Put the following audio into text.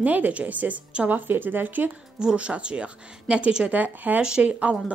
Nə edəcəksiniz? Cavab verdilər ki, vuruşacağıq. Nəticədə hər şey alındığı.